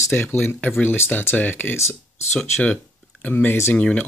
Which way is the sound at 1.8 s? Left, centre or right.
Left.